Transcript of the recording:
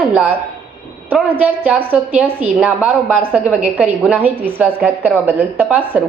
લાખ 3483ના બારોબાર સગવગે કરી ગુનાહિત વિશ્વાસઘાત કરવા બદલ તપાસ શરૂ.